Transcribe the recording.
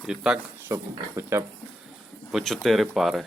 І так, щоб хоча б по 4 пари.